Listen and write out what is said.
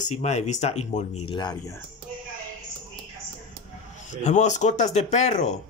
Encima de vista inmobiliaria. Mascotas de perro.